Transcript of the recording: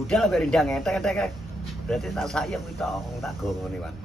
Budal ambek rindang etek-etek. Berarti tak saya kuwi tok, tak go ngene, Wan.